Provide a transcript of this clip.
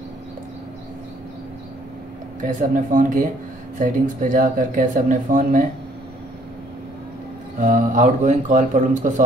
कैसे अपने फ़ोन की सेटिंग्स पे जाकर कैसे अपने फ़ोन में outgoing call problems को।